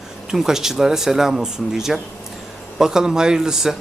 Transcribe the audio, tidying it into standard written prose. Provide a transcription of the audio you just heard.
Tüm kaşçılara selam olsun diyeceğim. Bakalım hayırlısı.